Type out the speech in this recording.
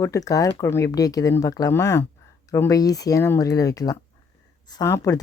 போட்டு காரக்குழம்பு எப்படி வைக்கிறதுன்னு பார்க்கலாமா? ரொம்ப ஈஸியான முறையில் வைக்கலாம். சாப்பிட்றது.